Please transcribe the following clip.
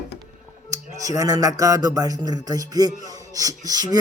시간은 아까도 말씀드렸다시피 10여.